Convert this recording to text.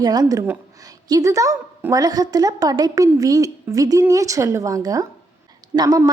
இழந்துருவோம். இதுதான் உலகத்தில் படைப்பின் விதின்னே சொல்லுவாங்க. நம்ம.